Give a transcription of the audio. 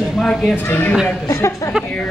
Is my gift to you after 60 years.